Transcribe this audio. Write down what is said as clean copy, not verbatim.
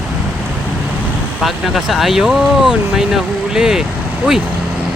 Pag ayun, may nahuli. Uy!